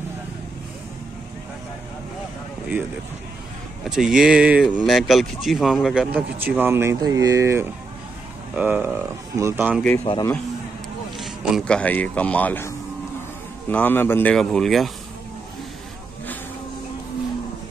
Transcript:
ये देखो। अच्छा, ये मैं कल खिच्ची फार्म का कहता था, खिच्ची फार्म नहीं था ये, मुल्तान के ही फार्म है, उनका है ये कमाल। नाम है बंदे का भूल गया।